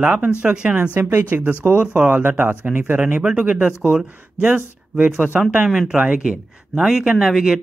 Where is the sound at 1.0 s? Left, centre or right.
Right.